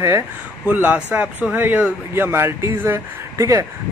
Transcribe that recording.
है वो लासा एप्सो है या माल्टीज है, ठीक है।